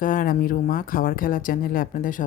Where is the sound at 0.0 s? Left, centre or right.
Left.